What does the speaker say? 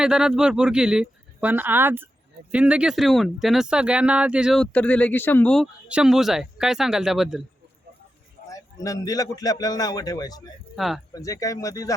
मैदानात भरपूर केली, पण आज हिंद केसरी होऊन त्यानं सगळ्यांना त्याचं उत्तर दिलं की शंभू शंभूच आहे. काय सांगाल त्याबद्दल? नंदीला कुठल्या आपल्याला नावं ठेवायची नाही, पण जे काही मध्ये.